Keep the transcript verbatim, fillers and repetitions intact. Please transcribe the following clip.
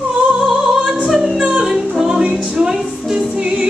What a melancholy choice this is.